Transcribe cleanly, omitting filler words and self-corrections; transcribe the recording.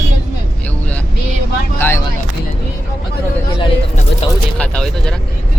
એવું છે, કાંઈ વાંધો નહીં. ખતરો કે ખિલાડી તમને બતાવું, દેખાતા હોય તો જરાક.